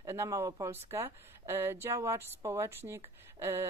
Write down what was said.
Na Małopolskę. Działacz, społecznik.